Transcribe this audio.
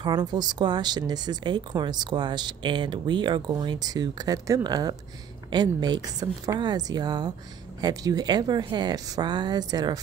Carnival squash and this is acorn squash, and we are going to cut them up and make some fries, y'all. Have you ever had fries that are